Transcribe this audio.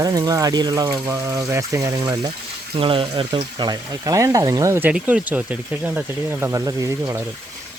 നിങ്ങൾ അടിയിലുള്ള വേസ്റ്റും കാര്യങ്ങളെല്ലാം നിങ്ങൾ എടുത്ത് കളയണ്ട. നിങ്ങൾ ചെടിക്കൊഴിച്ചോ, ചെടിക്കൊക്കെ കണ്ട ചെടി കണ്ട നല്ല രീതിക്ക് വളരും.